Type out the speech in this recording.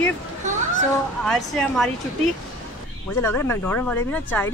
सो आज से हमारी छुट्टी। मुझे लग रहा है मैकडोनल्ड वाले भी ना चाय।